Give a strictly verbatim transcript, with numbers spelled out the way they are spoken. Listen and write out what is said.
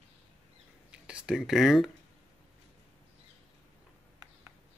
It is thinking.